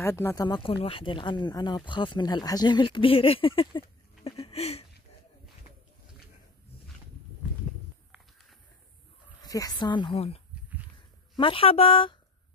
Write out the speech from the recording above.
عدنا تما أكون وحدة لأن أنا بخاف من هالأحجام الكبيرة. في حصان هون. مرحبا.